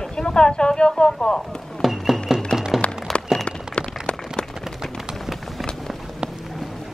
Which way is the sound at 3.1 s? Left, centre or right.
Centre.